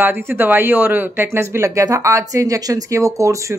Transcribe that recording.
दी थी दवाई और टेटनस भी लग गया था। आज से इंजेक्शन किए वो कोर्स शुरू।